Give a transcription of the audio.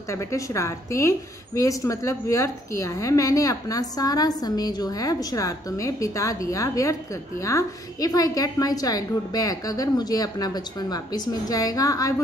होता है बेटे शरारतें, वेस्ट मतलब व्यर्थ किया है। मैंने अपना सारा समय जो है शरारतों में बिता दिया, व्यर्थ कर दिया। If I get my childhood back, अगर मुझे अपना बचपन वापस मिल जाएगा, I would